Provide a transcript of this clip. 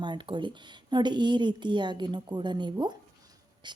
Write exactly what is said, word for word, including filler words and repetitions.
ಮಾಡ್ಕೊಳ್ಳಿ. ನೋಡಿ, ಈ ರೀತಿಯಾಗಿಯೂ ಕೂಡ ನೀವು.